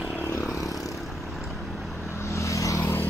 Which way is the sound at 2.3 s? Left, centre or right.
Left.